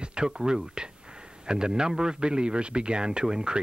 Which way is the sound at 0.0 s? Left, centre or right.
Right.